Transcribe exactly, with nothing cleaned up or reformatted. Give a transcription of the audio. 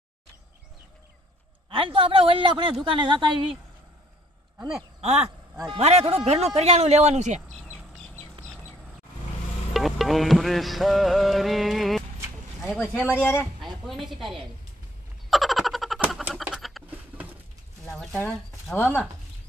હાલ તો આપણે ઓલી આપણે દુકાને જતા આવી. અમે? હા, મારે થોડું ઘરનું કરિયાણું લેવાનું છે. અરે કોઈ છે મારી યારે? અહીંયા કોઈ નથી તારી હારે. લા વટાણા હવામાં.